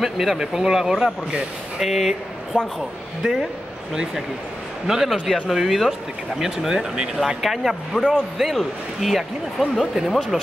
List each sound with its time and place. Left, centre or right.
0.0 s a man's voice: centre
2.5 s speech: right
3.9 s a man's voice: centre